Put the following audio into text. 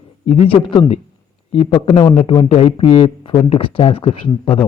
ఇది చెప్తుంది ఈ పక్కనే ఉన్నటువంటి IPA phonetics transcription పదం.